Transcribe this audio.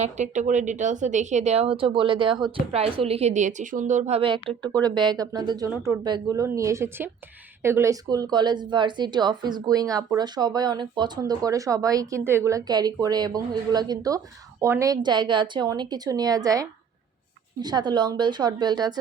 একটা একটা করে ডিটেলসে দেখিয়ে দেওয়া হচ্ছে, বলে দেওয়া হচ্ছে, প্রাইসও লিখে দিয়েছি। সুন্দরভাবে একটা একটা করে ব্যাগ আপনাদের জন্য টোট ব্যাগগুলো নিয়ে এসেছি। এগুলো school, college, varsity, office going আপুরা সবাই অনেক পছন্দ করে, সবাই কিন্তু এগুলো ক্যারি করে এবং এগুলো কিন্তু অনেক জায়গা আছে, অনেক কিছু নেওয়া যায়। সাথে long belt, short belt আছে।